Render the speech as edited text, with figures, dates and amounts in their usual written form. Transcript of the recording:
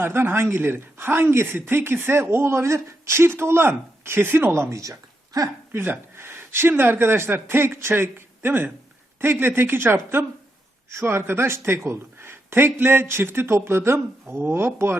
Bunlardan hangileri? Hangisi tek ise o olabilir. Çift olan kesin olamayacak. Heh, güzel. Şimdi arkadaşlar tek çek değil mi? Tekle teki çarptım. Şu arkadaş tek oldu. Tekle çifti topladım. Hop bu.